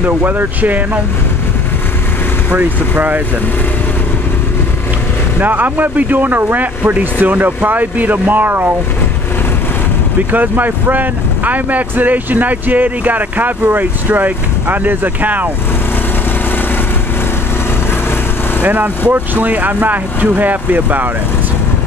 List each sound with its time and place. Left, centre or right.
0.0 s speech: right
5.4 s speech: right
10.3 s speech: right
18.6 s speech: right